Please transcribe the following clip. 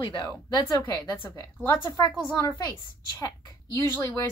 Though. That's okay, that's okay. Lots of freckles on her face. Check. Usually wears